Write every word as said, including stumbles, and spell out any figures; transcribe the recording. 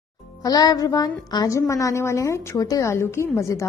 Hello everyone, आज हम बनाने वाले हैं छोटे आलू की मज़ेदार।